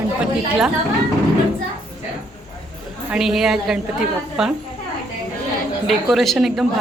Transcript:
गणपतीतला आणि हे आहेत गणपती बाप्पा. डेकोरेशन एकदम.